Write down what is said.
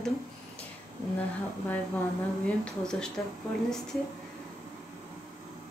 Вай ванна гӯем тоза шудак полностью.